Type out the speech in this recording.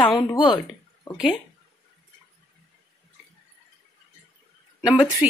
Sound word. Okay. Number 3.